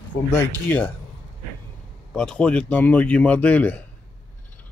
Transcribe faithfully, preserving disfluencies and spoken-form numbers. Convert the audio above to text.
Hyundai Kia подходит на многие модели.